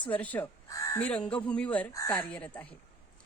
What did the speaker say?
वर्ष मी रंगभूमीवर कार्यरत आहे.